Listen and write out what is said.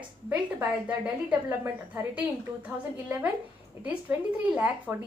Built by the Delhi Development Authority in 2011, it is 23 lakh.